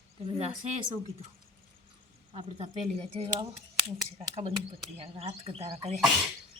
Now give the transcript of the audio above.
તમે જાશે શું કીધું? આપણે તો પહેલી વાર જોયું આવો. હું છે કાંઈ ખબર નહીં પડતી યાર, હાથ કતારા કરે.